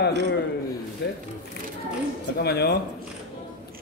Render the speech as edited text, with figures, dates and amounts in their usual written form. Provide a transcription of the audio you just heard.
둘, 셋. 잠깐만요.